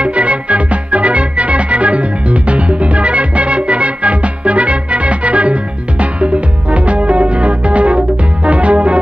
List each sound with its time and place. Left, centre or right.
0.0 s music: right